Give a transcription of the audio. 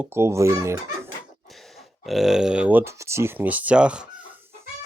Боковини. От в цих місцях.